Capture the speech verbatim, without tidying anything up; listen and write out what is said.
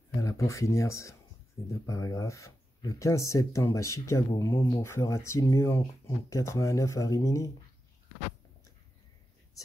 Voilà, pour finir ces deux paragraphes. Le quinze septembre à Chicago, Momo fera-t-il mieux en, en quatre-vingt-neuf à Rimini?